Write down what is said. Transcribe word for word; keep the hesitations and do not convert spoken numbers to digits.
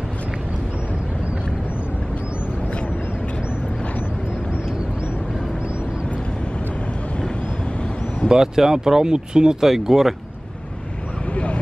Ба, тя направо муцуната е горе.